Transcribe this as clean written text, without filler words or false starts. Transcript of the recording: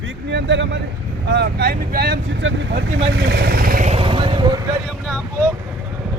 વીકની અંદર અમારી કાયમી વ્યાયામ શિક્ષકની ભરતી માંગી છે. અમારી રોજગારી અમને આપો.